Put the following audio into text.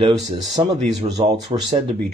Doses, some of these results were said to be